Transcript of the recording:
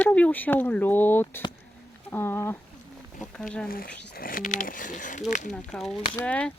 Zrobił się lód. O, pokażemy wszystkim, jaki jest lód na kałuży.